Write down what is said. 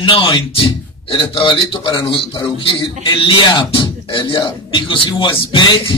Anoint Él estaba listo para ungir Eliab Eliab. Because he was big.